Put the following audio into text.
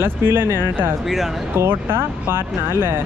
നല്ല സ്പീഡ് തന്നെയാണ് കേട്ടോ. സ്പീഡാണ്. കോട്ട പാറ്റ്ന അല്ലേ?